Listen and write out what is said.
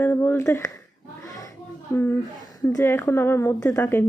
বলতে যে এখন আমার মধ্যে তাকে।